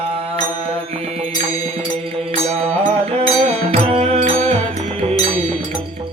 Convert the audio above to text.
लागे. याल.